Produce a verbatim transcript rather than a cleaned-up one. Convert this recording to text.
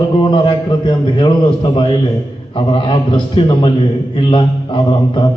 ನರಾಕೃತಿ ಅಂತ ಹೇಳೋದಷ್ಟ ಬಾಯಿಲೆ, ಅದರ ಆ ದೃಷ್ಟಿ ನಮ್ಮಲ್ಲಿ ಇಲ್ಲ. ಆದ್ರೆ ಅಂತಹ.